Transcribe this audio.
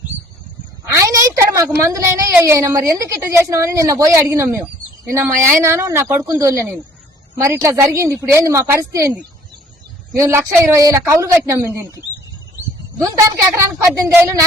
ఆయనే ఇస్తాడు మాకు మందులైనా అయినా. మరి ఎందుకు ఇట్లా చేసినామని నిన్న పోయి అడిగినాం మేము. నిన్న మా ఆయనను నా కొడుకుని తోలే నేను. మరి ఇట్లా జరిగింది. ఇప్పుడు ఏంది మా పరిస్థితి ఏంది? మేము 1,20,000 కౌలు కట్టినాం మేము దీనికి. దుంతానికి ఎకరానికి 18,000.